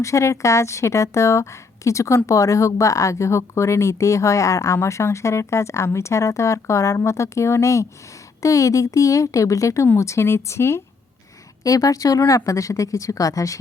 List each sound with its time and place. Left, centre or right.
0.0 s a woman's voice: left
11.6 s a woman's voice: left